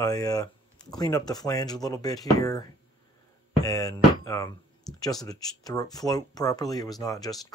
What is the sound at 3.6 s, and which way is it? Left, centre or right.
Music, centre.